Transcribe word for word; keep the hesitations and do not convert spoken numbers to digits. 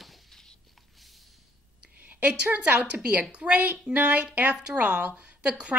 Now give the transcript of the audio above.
It turns out to be a great night after all. The